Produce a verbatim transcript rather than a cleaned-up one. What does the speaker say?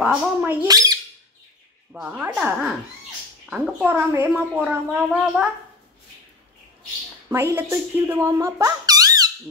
வா வா மயில், வாடா. அங்கே போகிறான், வேகமாக போகிறான். வா வா வா, மயிலை தூக்கி விடுவோமாப்பா.